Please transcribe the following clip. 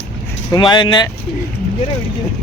കുമാരനെ.